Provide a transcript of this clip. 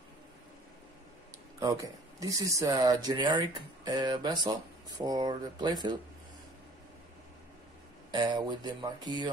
Okay, this is a generic bezel for the playfield with the marquee.